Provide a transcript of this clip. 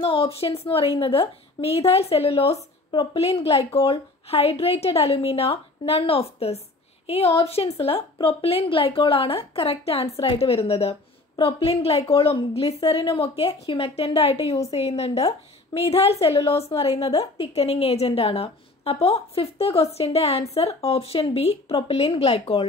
Options എന്ന് പറയുന്നത് methyl cellulose, propylene glycol, hydrated alumina, none of this. ഈ ഓപ്ഷൻസിൽ propylene glycol ആണ് കറക്റ്റ് answer ആയിട്ട് വരുന്നത്. പ്രൊപ്പിലിൻ ഗ്ലൈക്കോളും ഗ്ലിസറിനും ഒക്കെ ഹ്യൂമെക്റ്റൻ്റ് ആയിട്ട് യൂസ് ചെയ്യുന്നുണ്ട്. മീഥൈൽ സെല്ലുലോസ് എന്ന് പറയുന്നത് തിക്കനിങ് ഏജന്റ് ആണ്. അപ്പോൾ fifth ക്വസ്റ്റ്യന്റെ answer option B, propylene glycol.